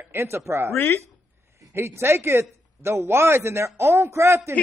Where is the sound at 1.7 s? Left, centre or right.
Right.